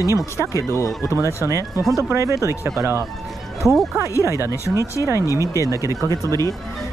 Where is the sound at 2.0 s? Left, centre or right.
Right.